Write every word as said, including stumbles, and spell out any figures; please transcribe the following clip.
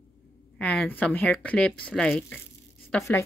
And some hair clips, like stuff like.